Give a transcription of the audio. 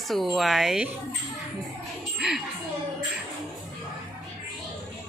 สวย